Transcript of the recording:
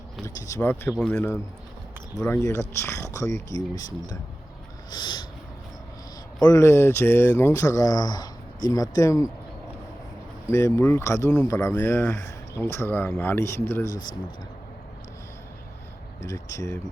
이렇게 집 앞에 보면은 물안개가 촉하게 끼고 있습니다. 원래 제 농사가 임하댐에 물 가두는 바람에 농사가 많이 힘들어졌습니다. 이렇게.